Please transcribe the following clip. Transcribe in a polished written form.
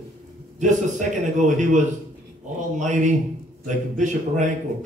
Just a second ago, he was almighty, like bishop rank or